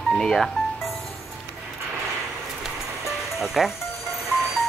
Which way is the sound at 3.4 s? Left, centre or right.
Centre.